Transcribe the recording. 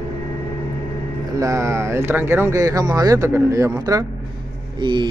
El tranquerón que dejamos abierto, que les voy a mostrar. Y